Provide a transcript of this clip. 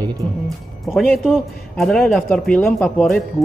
Gitu. Pokoknya itu adalah daftar film favorit.